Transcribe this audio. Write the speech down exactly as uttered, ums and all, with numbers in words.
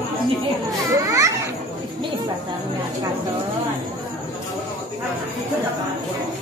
Ini.